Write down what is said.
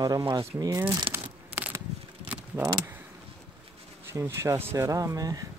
Au rămas mie, da? 5-6 rame.